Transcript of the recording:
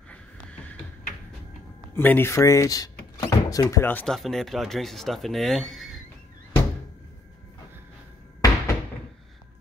Mini fridge. So we put our stuff in there, put our drinks and stuff in there.